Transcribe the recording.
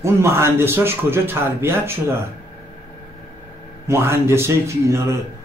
اون مهندساش کجا تربیت شدن؟ مهندسایی که اینا رو.